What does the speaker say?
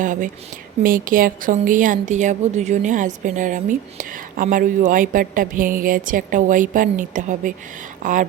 হবে। মেয়েকে একসঙ্গেই আনতে যাব দুজনে, হাজব্যান্ড আর আমি। আমার ওই ওয়াইপারটা ভেঙে গেছে, একটা ওয়াইপার নিতে হবে। আর।